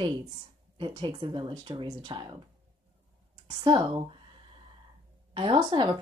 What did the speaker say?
States, it takes a village to raise a child. So I also have a